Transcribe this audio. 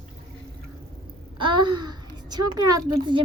Ah, çok rahatlatıcı.